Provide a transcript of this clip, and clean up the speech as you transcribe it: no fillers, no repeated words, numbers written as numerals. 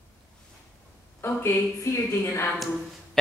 Oké, 4 dingen aandoen.